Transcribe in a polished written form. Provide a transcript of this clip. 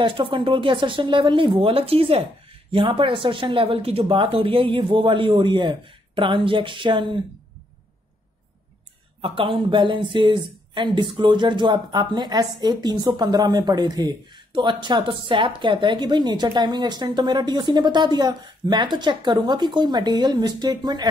Test of control की assertion level नहीं, वो अलग चीज है। यहां पर असर्शन लेवल की जो बात हो रही है ये वो वाली हो रही है, transaction, account balances and disclosure, जो आपने SA 315 में पढ़े थे। तो अच्छा, तो सैप कहता है कि भाई nature, timing, extent तो मेरा टीओसी ने बता दिया, मैं तो चेक करूंगा कि कोई मटेरियल मिसस्टेटमेंट।